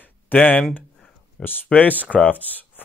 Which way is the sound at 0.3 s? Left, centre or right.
Left.